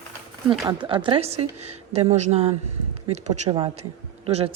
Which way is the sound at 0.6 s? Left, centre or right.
Centre.